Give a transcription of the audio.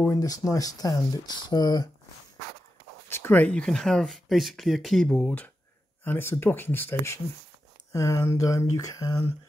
In this nice stand, it's great. You can have basically a keyboard and it's a docking station, and you can